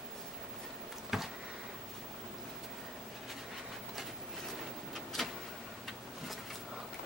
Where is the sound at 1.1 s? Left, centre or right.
Centre.